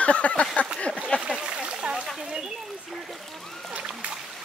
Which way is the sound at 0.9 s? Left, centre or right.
Left.